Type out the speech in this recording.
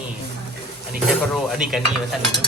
อันนี้ไข่พะโล้อันนี้กันนี่ว่าซั่น